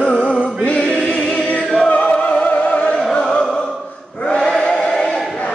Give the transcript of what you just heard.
Be loyal, brave.